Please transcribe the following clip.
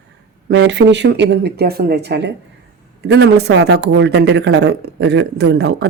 മാറ്റ് ഫിനിഷും ഇതും വ്യത്യാസം എന്താ വെച്ചാൽ, ഇത് നമ്മൾ സാധാ ഗോൾഡന്റെ ഒരു കളർ ഒരു ഇതുണ്ടാവും.